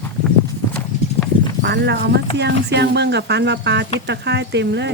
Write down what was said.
ฝันเราเอามาเสี่ยงเสี่ยงเบิ่งกับฝันว่าปลาติดตะข่ายเต็มเลย